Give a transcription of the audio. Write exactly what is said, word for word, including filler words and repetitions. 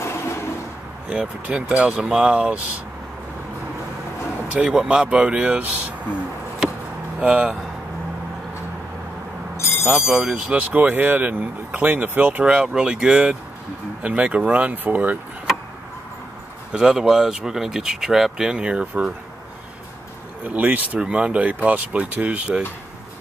Yeah, for ten thousand miles, I'll tell you what my vote is. Hmm. Uh, my vote is let's go ahead and clean the filter out really good Mm-hmm. and make a run for it. 'Cause otherwise we're gonna get you trapped in here for at least through Monday, possibly Tuesday.